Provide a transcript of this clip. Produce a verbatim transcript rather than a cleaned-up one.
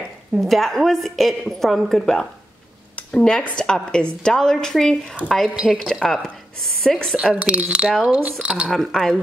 That was it from Goodwill. Next up is Dollar Tree. I picked up six of these bells. Um, I